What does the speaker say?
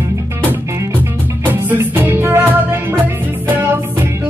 So stick around and brace yourself, sickle.